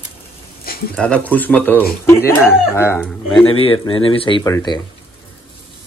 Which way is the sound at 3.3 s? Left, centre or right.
Centre.